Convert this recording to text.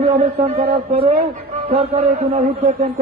অবস্থান করার পরেও সরকারের কোনো উদ্যোগ।